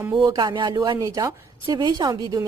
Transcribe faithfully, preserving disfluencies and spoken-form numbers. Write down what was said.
အမိုးအကာများလိုအပ်နေကြောင်းစစ်ဘေးရှောင်ပြည်သူ